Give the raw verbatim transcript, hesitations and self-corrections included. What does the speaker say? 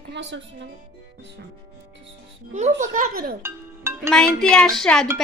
Acum să-l sunăm așa. Nu pe cameră. Mai întâi așa, după.